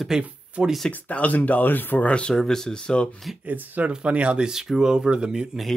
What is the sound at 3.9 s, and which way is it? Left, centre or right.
Speech, right.